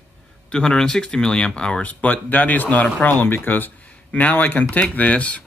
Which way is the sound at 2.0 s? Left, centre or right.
Left.